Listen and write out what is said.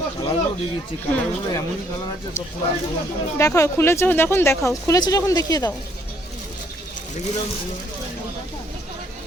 কালারগুলো দেখিয়েছি, কালারগুলো এমনই কালার আছে সব পুরো uncommon colour। দেখাও, খুলেছো যখন দেখাও, খুলেছো যখন দেখিয়ে দাও। দেখিয়ে দাও।